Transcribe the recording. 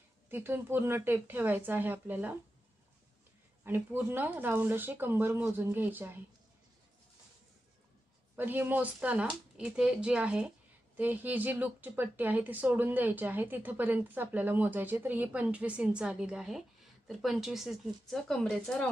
तिथून पूर्ण टेप ठेवायचा आहे आपल्याला आणि पूर्ण राऊंड अशी कंबर मोजून घ्यायची आहे. पण ही मोजताना इथे जी आहे ते ही जी लुकची पट्टी आहे ती सोडून द्यायची आहे, तिथपर्यंतच आपल्याला मोजायची. तर ही 25 इंच आलेली आहे, तर 25 इंच कमरेचा राऊंड.